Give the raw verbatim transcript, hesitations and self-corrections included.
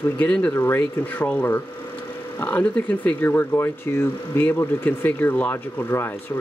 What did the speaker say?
We get into the RAID controller. Uh, under the configure, we're going to be able to configure logical drives. So